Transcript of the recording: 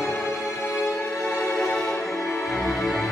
(no speech)